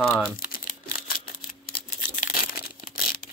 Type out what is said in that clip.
Time.